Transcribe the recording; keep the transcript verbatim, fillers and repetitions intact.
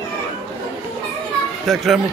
Tekrar mutlu.